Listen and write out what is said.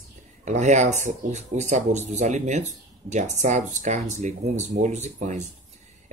Ela realça os sabores dos alimentos, de assados, carnes, legumes, molhos e pães.